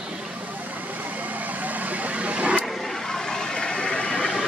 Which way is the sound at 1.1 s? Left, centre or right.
Right.